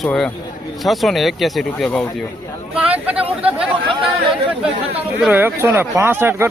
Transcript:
681 રૂપિયા ભાવ થયો. મિત્રો, 165.